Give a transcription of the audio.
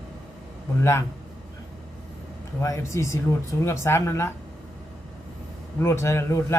บนล่าง หรือว่า FC สิรูด0กับ3นั่นละ รูดใส่รูดล่าง